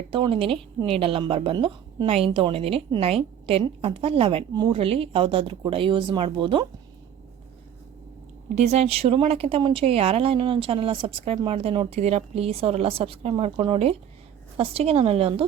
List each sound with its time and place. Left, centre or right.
0.1 s speech: right
8.5 s speech: right